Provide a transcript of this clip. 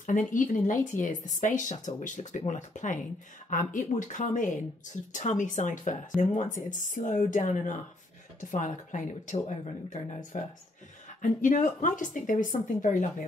And then even in later years, the space shuttle, which looks a bit more like a plane, it would come in sort of tummy side first. And then once it had slowed down enough to fly like a plane, it would tilt over and it would go nose first. And, you know, I just think there is something very lovely.